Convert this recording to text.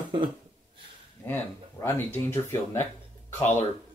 Man, Rodney Dangerfield neck collar.